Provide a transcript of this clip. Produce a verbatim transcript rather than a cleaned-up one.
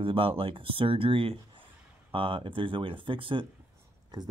About like surgery, uh, if there's a way to fix it, because